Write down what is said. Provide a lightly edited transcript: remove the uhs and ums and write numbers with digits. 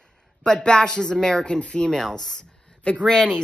But bashes American females. The grannies.